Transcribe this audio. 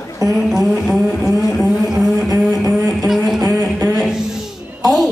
A.